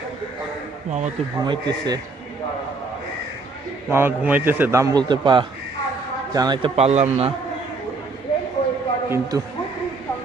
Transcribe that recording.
মামা তো ঘুমাইতেছে, মামা ঘুমাইতেছে, দাম বলতে জানাইতে পারলাম না, কিন্তু।